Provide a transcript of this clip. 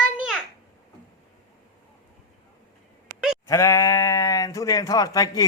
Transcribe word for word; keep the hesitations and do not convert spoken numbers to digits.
เนี่ย คะแนนทุเรียนทอดแฟกกี้